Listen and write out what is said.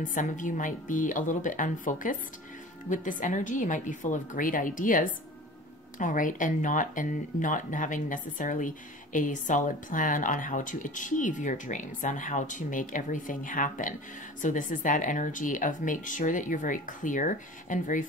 Some of you might be a little bit unfocused with this energy. You might be full of great ideas, all right, and not having necessarily a solid plan on how to achieve your dreams, on how to make everything happen. So this is that energy of make sure that you're very clear and very